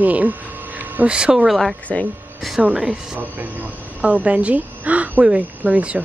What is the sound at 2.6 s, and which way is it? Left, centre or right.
Speech, right.